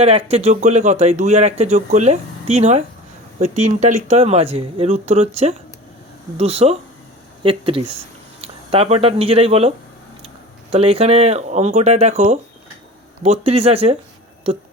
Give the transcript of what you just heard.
আর 1কে যোগ করলে কত হয়? 2 আর 1কে যোগ করলে 3 হয়, ওই 3টা লিখতে হবে মাঝে। এর উত্তর হচ্ছে 231। তারপরটা নিজেরাই বলো। তাহলে এখানে অঙ্কটায় দেখো 32 আছে, তো।